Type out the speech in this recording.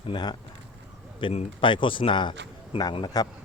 นะฮะ เป็นป้ายโฆษณาหนังนะครับ